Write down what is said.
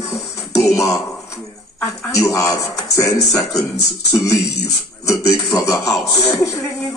Boma, you have 10 seconds to leave the Big Brother house.